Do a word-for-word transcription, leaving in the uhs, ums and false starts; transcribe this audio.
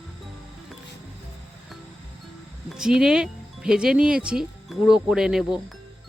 জিরে ভেজে নিয়েছি, গুঁড়ো করে নেব।